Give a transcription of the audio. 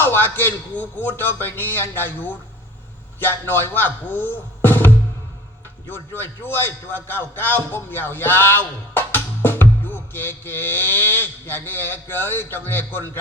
ว่าเกณฑ์คู่ กูต่อไปนี้อันอายุจะน้อยหวากู อยู่สวยๆ ตัวขาวๆ ผมยาวๆ อยู่เก๋ๆ อย่าแลเลย ต้องแลคน